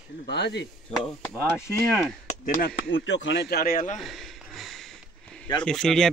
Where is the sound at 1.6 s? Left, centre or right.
Left.